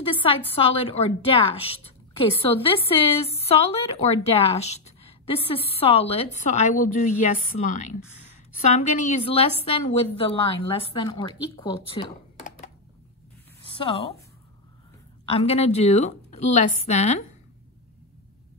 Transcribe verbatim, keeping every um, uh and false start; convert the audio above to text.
Decide solid or dashed. Okay, so this is solid or dashed. This is solid, so I will do yes line. So I'm gonna use less than with the line, less than or equal to. So I'm gonna do less than.